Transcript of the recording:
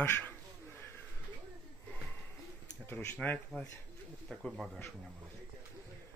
Это ручная кладь. Вот такой багаж у меня будет.